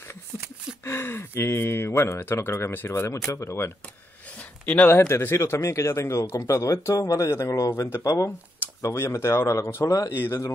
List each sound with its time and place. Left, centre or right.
0.8 s speech: left
2.9 s speech: left
4.4 s a sound: left
4.9 s speech: left
7.6 s speech: left
8.8 s speech: left
10.2 s speech: left